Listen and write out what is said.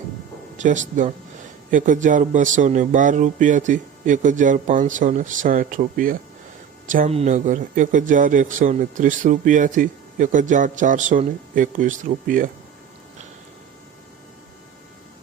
જસદણ 1212 રૂપિયાથી 1560 રૂપિયા. જામનગર 1130 રૂપિયાથી 1421 રૂપિયા.